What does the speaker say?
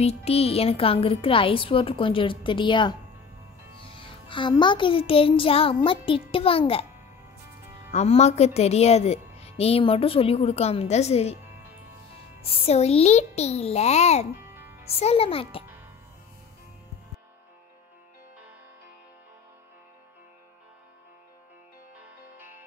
Sweetie, எனக்கு அங்கே இருக்கிற ஐஸ் வாட்டர் கொஞ்சம் எடுத்துறியா? அம்மாவுக்கு இது தெரிஞ்சா அம்மா திட்டுவாங்க. அம்மாவுக்கு தெரியாது, நீ மட்டும் சொல்லி கொடுக்காம இருந்தா சரி. சொல்லிட்டீல, சொல்ல மாட்டேன்.